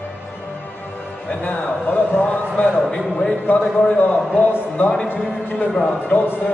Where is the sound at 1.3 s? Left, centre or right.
Left.